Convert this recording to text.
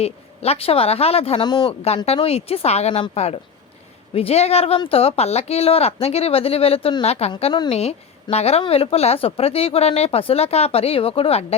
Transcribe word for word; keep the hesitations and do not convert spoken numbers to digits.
లక్ష వరహాల ధనము, గంటను ఇచ్చి సాగనంపాడు. విజయగర్వంతో పల్లకీలో రత్నగిరి వదిలి వెళుతున్న కంకణుణ్ణి నగరం వెలుపల సుప్రతీకుడనే పశుల కాపరి యువకుడు అడ్డ.